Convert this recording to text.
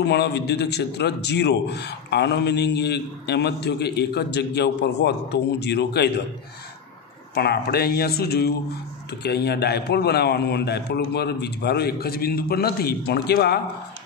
મળે? વિદ્યુત ક્ષેત્ર 0. આનો મિનિંગ એમ જ થયો કે એક જ જગ્યા ઉપર હોત તો હું 0 કહી દોત. પણ આપણે અહીંયા શું જોયું? તો કે અહીંયા ડાયપોલ બનાવવાનું અને ડાયપોલ ઉપર વીજભારો એક જ બિંદુ પર નથી, પણ કેવા?